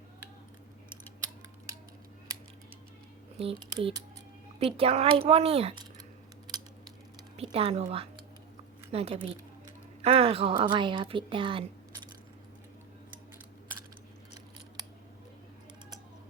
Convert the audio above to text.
นี่ปิดยังไงวะเนี่ย ผิดด้านปะวะ น่าจะผิด ขออภัยครับผิดด้าน